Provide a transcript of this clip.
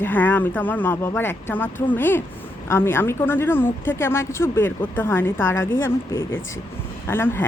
হ্যাঁ, আমি তো আমার মা বাবার একটা মাত্র মেয়ে, আমি কোনোদিনও মুখ থেকে আমার কিছু বের করতে হয়নি, তার আগেই আমি পেয়ে গেছি। বললাম হ্যাঁ।